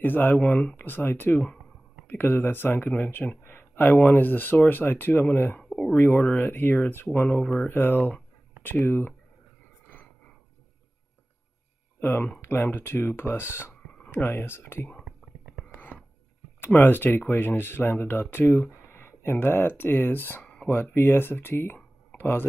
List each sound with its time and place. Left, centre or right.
0.0 s speech: left
0.4 s speech: left
0.8 s speech: left
5.6 s a sound: centre
5.9 s speech: left
6.2 s speech: left
6.5 s speech: left
7.2 s speech: left
7.6 s speech: left
12.0 s speech: left
15.0 s whispering: right
16.6 s speech: left
21.7 s a sound: left